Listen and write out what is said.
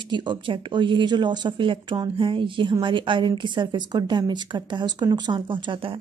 The object. और यही जो loss of electron है ये हमारी आयरन की सरफेस को डैमेज करता है, उसको नुकसान पहुंचाता है।